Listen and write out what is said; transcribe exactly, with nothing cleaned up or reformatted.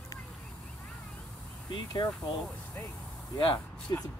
Be careful. Oh, a snake. Yeah, it's a